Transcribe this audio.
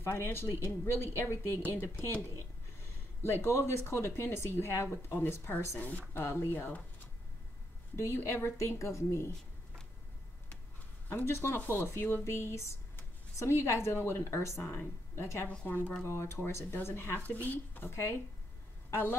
Financially, and really everything independent. Let go of this codependency you have on this person, Leo. Do you ever think of me? I'm just going to pull a few of these. Some of you guys dealing with an earth sign, a Capricorn, Virgo, or Taurus. It doesn't have to be, okay? I love